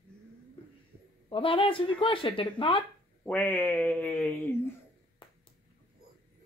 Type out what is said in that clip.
Well, that answered your question, did it not? Wait.